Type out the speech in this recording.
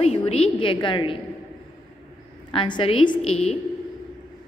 Yuri Gagarin. Answer is A.